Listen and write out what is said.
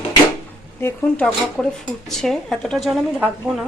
দেখুন টকবক করে ফুটছে। এতটা জল আমি রাখবো না।